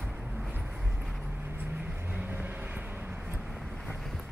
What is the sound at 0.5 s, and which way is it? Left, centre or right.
Vehicle, right.